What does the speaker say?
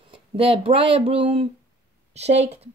The Briarbroom Shaked